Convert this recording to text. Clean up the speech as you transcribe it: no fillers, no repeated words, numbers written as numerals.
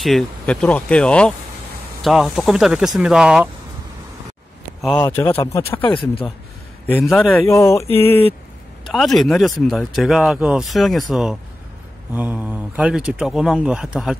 뵙도록 할게요. 자, 조금 이따 뵙겠습니다. 아, 제가 잠깐 착각했습니다. 옛날에 아주 옛날이었습니다. 제가 그 수영에서 갈비집 조그만 거 할